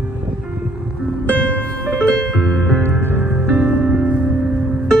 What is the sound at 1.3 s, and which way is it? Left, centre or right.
Music, left.